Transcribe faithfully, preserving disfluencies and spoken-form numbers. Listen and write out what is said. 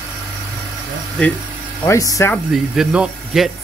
It, I sadly did not get.